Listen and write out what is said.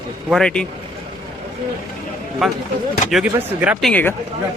Variety योगी बस grafting आहे का?